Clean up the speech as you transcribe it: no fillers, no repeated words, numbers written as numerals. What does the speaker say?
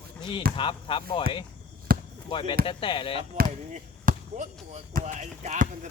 นี่ทับบ่อย บ่อยแบบแต่เลย ทับบ่อยนี่กลัวกลัวกลัวไอ้กราฟมันจะ